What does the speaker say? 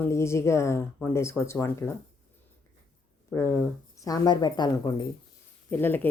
ఈజీగా వండేసుకోవచ్చు వంటలు. ఇప్పుడు సాంబార్ పెట్టాలనుకోండి పిల్లలకి.